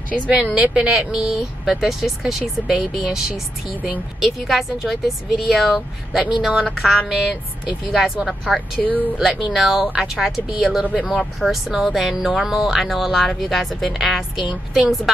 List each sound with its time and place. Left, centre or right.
0.3 s speech: centre
8.8 s speech: centre
9.2 s speech: centre